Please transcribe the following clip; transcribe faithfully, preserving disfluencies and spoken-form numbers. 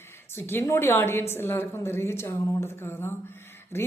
So என்னுடைய audience எல்லாருக்கும் இந்த ரீச் ஆகணுன்றதுக்காக தான்.